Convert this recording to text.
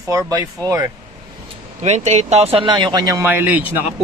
4x4. 28,000 lang yung kanyang mileage. Naka